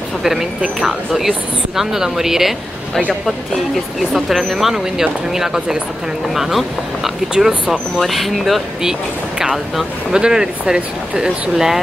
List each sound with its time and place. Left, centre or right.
0.2 s speech: centre
4.1 s speech: centre
7.3 s speech: centre
8.1 s speech: centre
9.4 s speech: centre
11.5 s speech: centre